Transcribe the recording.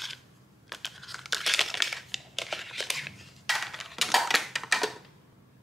(no speech)